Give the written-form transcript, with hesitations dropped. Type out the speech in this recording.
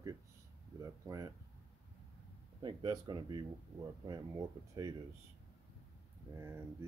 That I plant. I think that's going to be where I plant more potatoes. And